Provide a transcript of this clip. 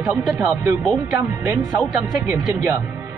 Thống tích hợp từ 400 đến 600 xét nghiệm trên giờ.